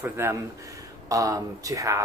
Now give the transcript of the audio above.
For them to have.